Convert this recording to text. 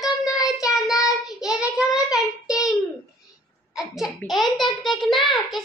Welcome to my channel. ये देखिए हमारा पेंटिंग। अच्छा, एंड तक देखना।